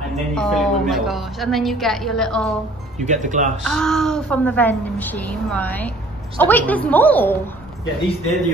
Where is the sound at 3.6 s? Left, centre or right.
Centre.